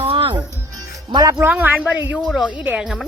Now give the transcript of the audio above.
อง มารับรองหวานบ่ได้อยู่ดอก อีแดงค่ะมัน